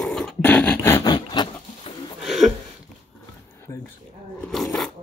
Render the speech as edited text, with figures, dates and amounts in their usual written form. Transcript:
Thanks.